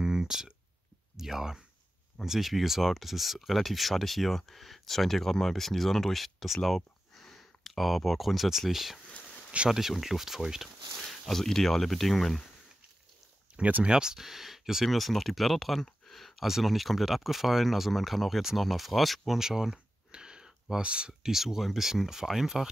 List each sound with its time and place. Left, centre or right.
0.0 s a sound: centre
1.1 s speech: centre
13.6 s speech: right
13.8 s speech: centre
21.3 s speech: centre